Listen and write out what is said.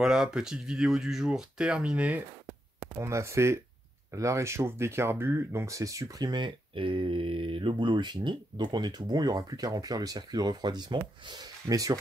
Voilà, petite vidéo du jour terminée. On a fait la réchauffe des carbus, donc c'est supprimé et le boulot est fini. Donc on est tout bon, il n'y aura plus qu'à remplir le circuit de refroidissement. Mais surtout,